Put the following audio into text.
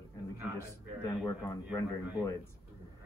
And we can just then work on rendering voids.